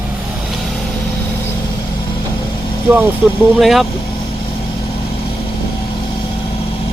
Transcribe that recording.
ช่วงสุดบูมเลยครับ